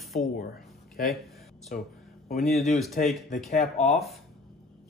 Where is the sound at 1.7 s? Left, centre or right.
Left.